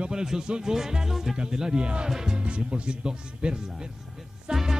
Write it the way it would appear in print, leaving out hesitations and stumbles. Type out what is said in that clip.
Va para el Sosongo de Candelaria, 100% Perla.